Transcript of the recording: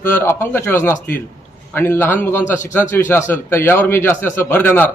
तर अपंगाच्या योजना असतील आणि लहान मुलांचा शिक्षणाचा विषय असेल तर यावर मी जास्तीत जास्त भर देणार.